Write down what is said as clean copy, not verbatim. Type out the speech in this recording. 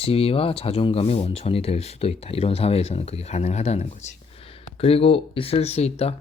지위와 자존감의 원천이 될 수도 있다. 이런 사회에서는 그게 가능하다는 거지. 그리고 있을 수 있다.